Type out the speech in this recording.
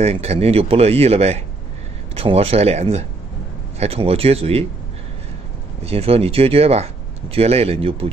肯定就不乐意了呗，冲我甩脸子，还冲我撅嘴。我心说你撅撅吧，你撅累了你就不。